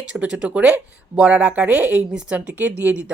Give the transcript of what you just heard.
ছোট ছোট করে বড়ার আকারে এই মিশ্রণটিকে দিয়ে দিতে।